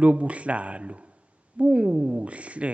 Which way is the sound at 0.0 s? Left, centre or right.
Right.